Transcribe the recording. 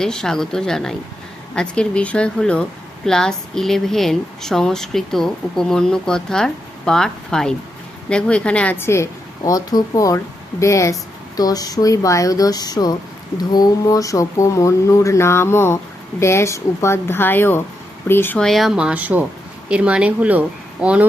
স্বাগত জানাই। আজকের বিষয় হলো ক্লাস 11 সংস্কৃত উপমন্যু কথার পার্ট 5। দেখো, এখানে আছে অথপর ড্যাশ তস্যৈ বায়দস্য ধৌম্যসপমন্যুর নাম ড্যাশ উপাধ্যায় প্রেষয়া মাস। এর মানে হলো।